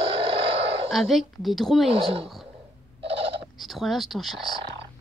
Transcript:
Avec des dromaeosaures. Ces trois-là sont en chasse.